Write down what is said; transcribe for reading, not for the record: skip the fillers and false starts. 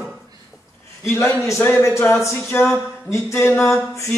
Ilaina izay ametrahantsika ny tena.